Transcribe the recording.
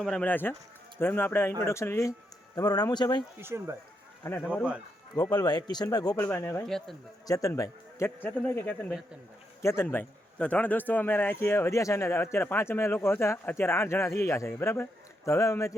અમારા મળ્યા છે, તો એમનું આપણે ઇન્ટ્રોડક્શન લીધી. તમારું નામ શું છે ભાઈ? કિશનભાઈ. અને તમારું? ગોપાલભાઈ. એક કિશનભાઈ, ગોપાલભાઈ અને ભાઈ ચેતનભાઈ. ચેતનભાઈ કે કેતનભાઈ? કેતનભાઈ. તો ત્રણ દોસ્તો અમારે અહીંથી વધ્યા છે અને અત્યારે પાંચ અમે લોકો હતા, અત્યારે આઠ જણા થઈ ગયા છે, બરાબર. તો હવે અમે.